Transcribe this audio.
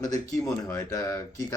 আপনাদের কি মনে হয়, এটা কি?